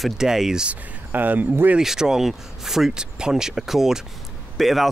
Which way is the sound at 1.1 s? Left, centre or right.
Right.